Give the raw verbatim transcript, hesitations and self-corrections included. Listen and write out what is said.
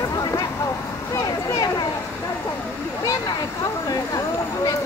别买高跟的。